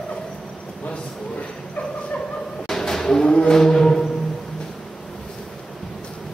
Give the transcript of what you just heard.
マジすごい。